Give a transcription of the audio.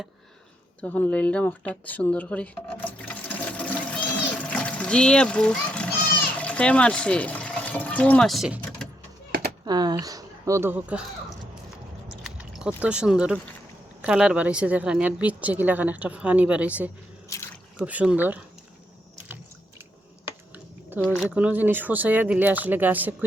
তখন লইলাম হঠাৎ সুন্দর করে। জি আব্বু, কে মারছে? কু মারছে। আর ও দেখো কত সুন্দর কালার বাড়াইছে যেখানে, আর বিচ্ছে কিলাখানে একটা ফানি বাড়াইছে, খুব সুন্দর। তো যে কোনো জিনিস ফসাইয়া দিলে আসলে গাছে।